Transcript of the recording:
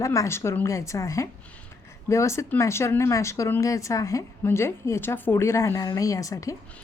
Mash करून घ्यायचं आहे. व्यवस्थित मॅशरने मॅश करून घ्यायचं आहे, म्हणजे याच्या फोडी राहणार नाही यासाठी.